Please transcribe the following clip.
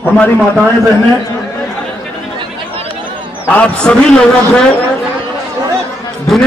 हमारी माताएं बहनें, आप सभी लोगों को।